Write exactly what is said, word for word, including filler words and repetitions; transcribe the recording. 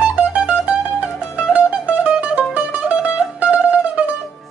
(no speech)